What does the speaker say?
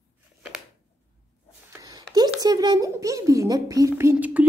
Deyir, çevrənin bir-birinə perpendikulyar.